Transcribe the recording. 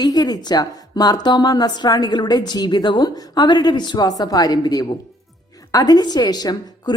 സ്വീകരിച്ച മാർത്തോമ നസ്രാണികളുടെ ജീവിതവും അവരുടെ വിശ്വാസ പാരമ്പര്യവും. അതിനുശേഷം.